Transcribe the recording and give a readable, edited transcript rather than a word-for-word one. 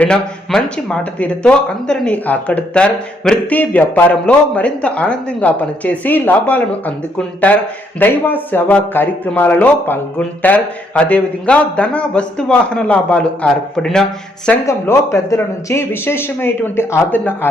మంచి మాట తీరుతో అందరినీ ఆకడతారు. వృత్తి వ్యాపారంలో మరింత ఆనందంగా పనిచేసి లాభాలను అందుకుంటారు. దైవ సేవా కార్యక్రమాలలో పాల్గొంటారు. అదేవిధంగా ధన వస్తువాహన లాభాలు ఏర్పడిన సంఘంలో పెద్దల నుంచి విశేషమైనటువంటి ఆదరణ.